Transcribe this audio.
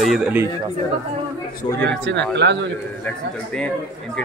सैयद अली शाह। सो जी, चलते हैं इनके।